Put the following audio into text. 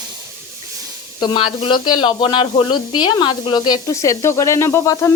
তো মাছগুলোকে লবণ আর হলুদ দিয়ে মাছগুলোকে একটু সেদ্ধ করে নেব প্রথমে।